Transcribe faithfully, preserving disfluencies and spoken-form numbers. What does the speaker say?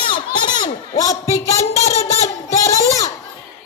ಟಡನ್ ಒಪ್ಪಿಕೊಂಡರು ದಡ್ಡರಲ್ಲ.